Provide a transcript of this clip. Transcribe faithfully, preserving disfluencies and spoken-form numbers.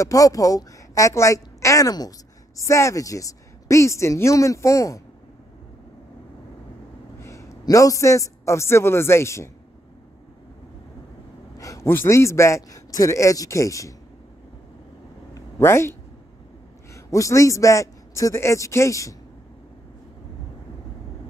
The popo act like animals, savages, beasts in human form. No sense of civilization. Which leads back to the education. Right? Which leads back to the education.